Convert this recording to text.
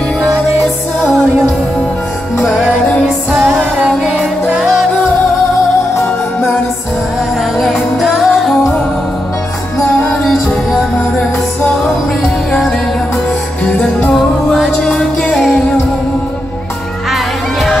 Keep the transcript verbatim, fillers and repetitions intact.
미안했어요. 많이 사랑했다고, 많이 사랑한다고 날 이제야 말해서 미안해요. 그댈 놓아줄게요. 안녕.